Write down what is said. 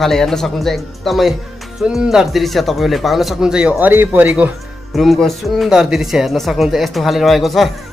खाले हेर्न सक्नुहुन्छ, एकदमै सुन्दर दृश्य तपाईहरुले पाउन सक्नुहुन्छ। यो वरिपरिको रुमको सुन्दर दृश्य हेर्न सक्नुहुन्छ, यस्तो खाले रहेको छ।